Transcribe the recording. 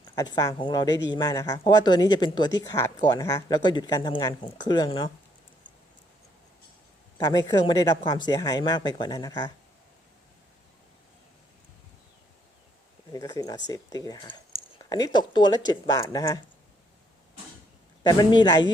อัดฟางของเราได้ดีมากนะคะ เพราะว่าตัวนี้จะเป็นตัวที่ขาดก่อนนะคะ แล้วก็หยุดการทำงานของเครื่องเนาะ ทำให้เครื่องไม่ได้รับความเสียหายมากไปกว่านั้นนะคะ อันนี้ก็คือน็อต safety นะคะ อันนี้ตกตัวละ7 บาทนะคะ แต่มันมีหลาย